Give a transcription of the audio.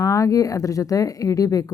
ಅದ್ರ ಜೊತೆ ಹಿಡಿಬೇಕು.